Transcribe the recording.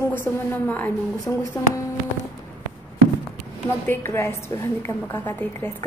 Gusto mo na maano, gustong gusto mo mag-take rest, pero hindi ka makaka-take rest.